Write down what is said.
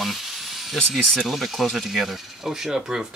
Just so these sit a little bit closer together. OSHA approved.